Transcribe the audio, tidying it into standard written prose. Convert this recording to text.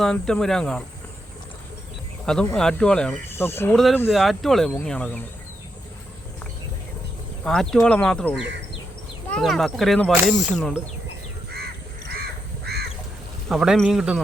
450 gram കാണും. അതും ആറ്റുവാളയാണ്. ഇപ്പം കൂടുതലും ഇത് ആറ്റുവാളയാണ് പൊങ്ങി നടക്കുന്നത്. ആറ്റുവാള മാത്രമേ ഉള്ളൂ. അത് നമ്മുടെ അക്കരയിൽ നിന്ന് വലയും വീശുന്നുണ്ട്. അവിടെ മീൻ കിട്ടുന്നു.